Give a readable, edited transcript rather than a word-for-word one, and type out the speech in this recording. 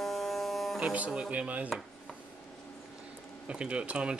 Absolutely amazing. I can do it time and